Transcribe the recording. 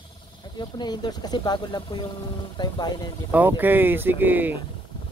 Hindi ko po na-endorse kasi bago lang po yung tayong bahay na yun dito. Okay, sige.